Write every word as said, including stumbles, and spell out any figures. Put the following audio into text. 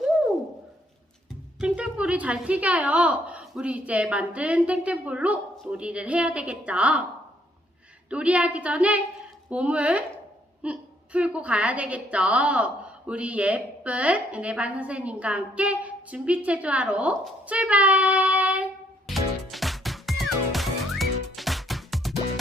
오! 탱탱볼이 잘 튀겨요. 우리 이제 만든 탱탱볼로 놀이를 해야 되겠죠. 놀이하기 전에 몸을 음, 풀고 가야 되겠죠. 우리 예쁜 은혜반 선생님과 함께 준비 체조하러 출발!